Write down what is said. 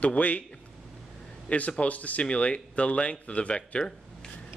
The weight is supposed to simulate the length of the vector.